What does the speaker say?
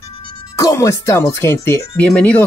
¿Cómo estamos, gente? Bienvenidos.